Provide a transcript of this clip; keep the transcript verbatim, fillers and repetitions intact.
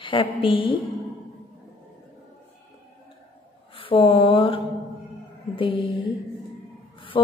Happy for the.